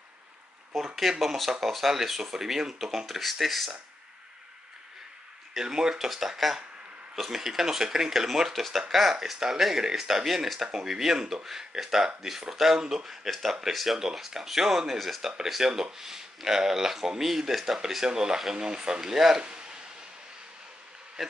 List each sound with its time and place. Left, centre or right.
0.7 s speech: centre
5.5 s speech: centre
19.1 s speech: centre
19.4 s a sound: right
21.2 s speech: centre